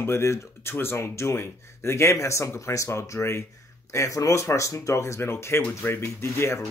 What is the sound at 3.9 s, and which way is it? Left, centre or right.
Speech, left.